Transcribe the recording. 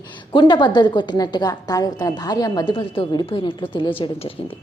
కుండబద్దలు కొట్టినట్టుగా తాను తన భార్య మధుమతితో విడిపోయినట్లు తెలియజేయడం జరిగింది.